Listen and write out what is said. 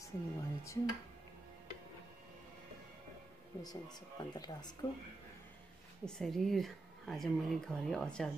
यसरी भरेछु। यो चाहिँ सबभन्दा लास्टको। यसरी आज मैले घरै अचार।